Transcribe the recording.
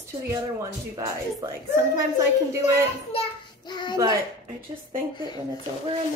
To the other ones, you guys. Like, sometimes I can do it, but I just think that when it's over on the